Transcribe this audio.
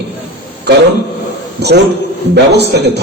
কারণ ভোট ব্যবস্থাকে।